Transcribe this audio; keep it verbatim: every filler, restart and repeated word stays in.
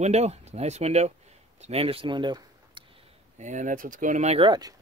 Window, it's a nice window. It's an Andersen window. And that's what's going in my garage.